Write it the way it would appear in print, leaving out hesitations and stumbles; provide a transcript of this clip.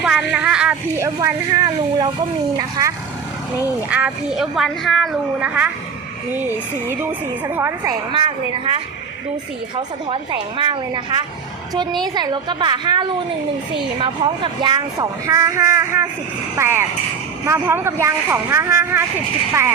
1นะคะ RPF1 5รูเราก็มีนะคะ นี่ RPF1 5รูนะคะ นี่สีดูสีสะท้อนแสงมากเลยนะคะ ดูสีเขาสะท้อนแสงมากเลยนะคะ ชุดนี้ใส่รถกระบะ5รู114 มาพร้อมกับยาง 255 50 18 มาพร้อมกับยาง 255 50 18